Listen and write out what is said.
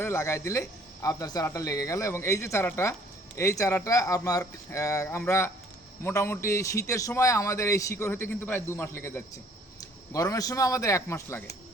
লাগাই দিলে আপনার চারাটা লেগে গেল। এবং এই যে চারাটা, এই চারাটা আপনার আমরা মোটামুটি শীতের সময় আমাদের এই শিকড় হতে কিন্তু প্রায় 2 মাস লেগে যাচ্ছে, গরমের সময় আমাদের 1 মাস লাগে।